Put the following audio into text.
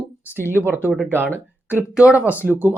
Still പുറത്തുവിട്ടിട്ടാണ് ക്രിപ്റ്റോയുടെ first ലുക്കും.